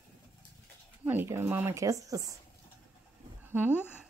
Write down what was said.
What are you giving Mama kisses? Hmm?